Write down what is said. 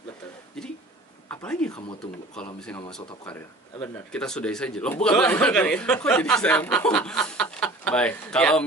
Betul. Jadi apalagi yang kamu tunggu kalau misalnya nggak masuk Top Karir? Benar. Kita sudahi saja. Loh, bukan, bukan, bukan. Kok jadi saya yang promo? Baik, kalau